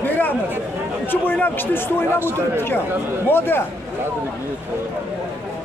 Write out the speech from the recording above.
Beramiz. Uchib o'ynab, ikkita uchta o'ynab o'tiribdi ekan. Moda.